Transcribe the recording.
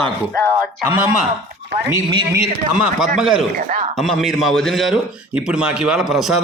నాకు అమ్మ అమ్మ మీ మీ మీ అమ్మ పద్మ గారు, అమ్మ మీరు మా వదిన గారు, ఇప్పుడు మాకు ఇవాళ ప్రసాదం.